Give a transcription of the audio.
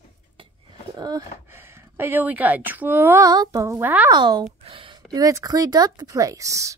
I know we got in trouble. Wow. You guys cleaned up the place.